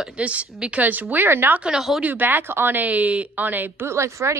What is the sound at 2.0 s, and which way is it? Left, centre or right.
Speech, right.